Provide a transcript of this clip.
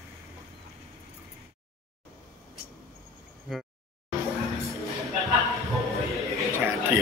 ชาเขียว